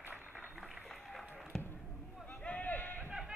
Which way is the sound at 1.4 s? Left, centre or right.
Centre.